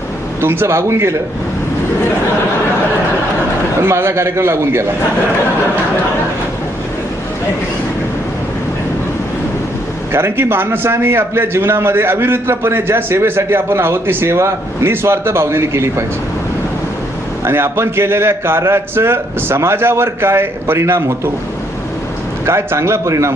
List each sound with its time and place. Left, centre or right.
0.4 s a man's voice: right
3.8 s a man's voice: right
10.1 s a man's voice: right
17.4 s a man's voice: right
22.4 s a man's voice: right